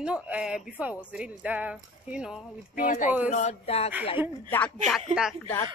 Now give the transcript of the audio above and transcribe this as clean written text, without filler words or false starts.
Before I was really dark, you know, with pimples. Not, like, not dark, like dark, dark, dark, dark.